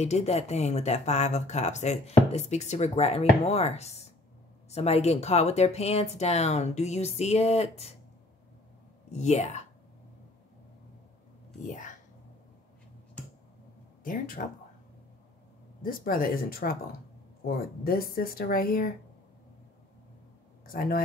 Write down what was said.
They did that thing with that Five of Cups. That speaks to regret and remorse. Somebody getting caught with their pants down. Do you see it? Yeah. Yeah. They're in trouble. This brother is in trouble. Or this sister right here. Because I know I